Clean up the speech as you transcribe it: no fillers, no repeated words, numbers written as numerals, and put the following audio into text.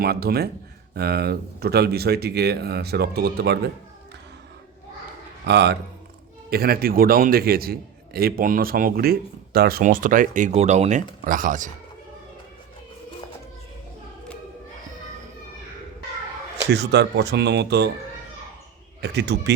মাধ্যমে টোটাল বিষয়টিকে সে রপ্ত করতে পারবে। আর এখানে একটি গোডাউন দেখিয়েছি, এই পণ্য সামগ্রী তার সমস্তটাই এই গোডাউনে রাখা আছে। শিশু তার পছন্দ মতো একটি টুপি।